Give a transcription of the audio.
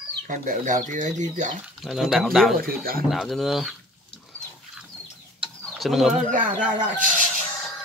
Con đào đào thì đấy đi đã. Nó đảo đảo đảo cho nó ngấm. Ra ra ra.